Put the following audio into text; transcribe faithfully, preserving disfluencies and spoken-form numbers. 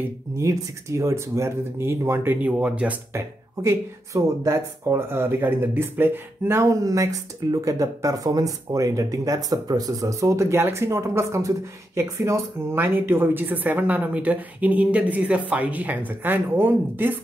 It needs sixty hertz, where it need one twenty or just ten. Okay, so that's all uh, regarding the display. Now next, look at the performance oriented thing, that's the processor. So the Galaxy Note ten Plus comes with Exynos nine eight two five, which is a seven nanometer. In India, this is a five G handset, and on this